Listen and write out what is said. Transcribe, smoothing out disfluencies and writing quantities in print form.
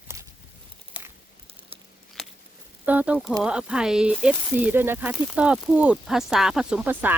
ต้อต้องขออภัย FC ด้วยนะคะ ที่ต้อพูดภาษาผสมผสา